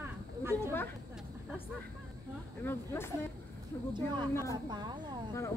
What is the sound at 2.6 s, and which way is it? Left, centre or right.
Speech, centre.